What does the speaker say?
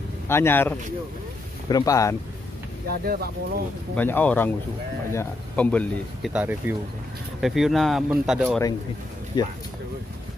Anyar. Berempaan? Ya ada 40. Banyak orang, banyak pembeli. Kita review. Review-na mon tadâ' orèng. Ya.